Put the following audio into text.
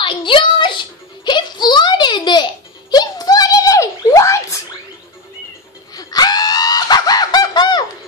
My gosh! He flooded it! He flooded it! What?